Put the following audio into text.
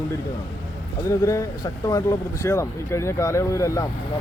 കൊണ്ടിരിക്കുന്നതാണ്. അതിനെതിരെ ശക്തമായിട്ടുള്ള പ്രതിഷേധം ഈ കഴിഞ്ഞ കാലയളവിലെല്ലാം.